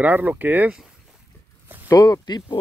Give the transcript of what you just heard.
Lo que es todo tipo.